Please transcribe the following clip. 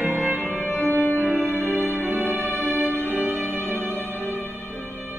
(no speech)